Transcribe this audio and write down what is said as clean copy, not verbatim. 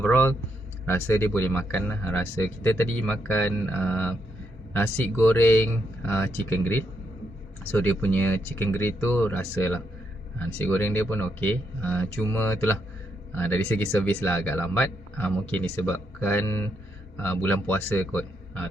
Overall rasa dia boleh makan lah. Rasa kita tadi makan nasi goreng chicken grill. So dia punya chicken grill tu rasa lah. Nasi goreng dia pun okey. Cuma itulah, dari segi servis lah agak lambat. Mungkin disebabkan bulan puasa kot.